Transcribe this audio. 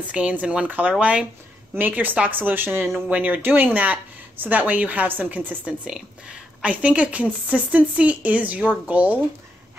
Skeins in one colorway, make your stock solution when you're doing that, so that way you have some consistency. I think if consistency is your goal,